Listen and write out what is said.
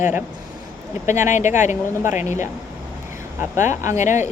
തരാം. ഇപ്പം ഞാൻ അതിന്റെ കാര്യങ്ങളൊന്നും പറയണില്ല. അപ്പം അങ്ങനെ.